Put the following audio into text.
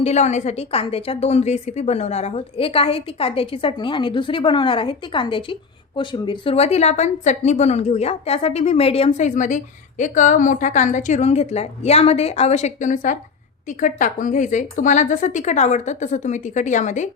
तोंडी लावण्यासाठी कांद्याच्या दोन रेसिपी बनवणार आहोत. एक आहे ती कांद्याची चटणी आणि दुसरी बनवणार आहे ती कांद्याची कोशिंबीर. सुरुवातीला आपण चटणी बनवून घेऊया. त्यासाठी मी मीडियम साईजमध्ये एक मोठा कांदा चिरून घेतला आहे. यामध्ये आवश्यकतेनुसार तिखट टाकून घ्यायचं आहे. तुम्हाला जसं तिखट आवडतं तसं तुम्ही तिखट यामध्ये.